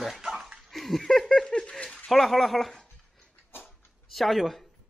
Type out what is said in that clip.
好了好了好了，下去吧。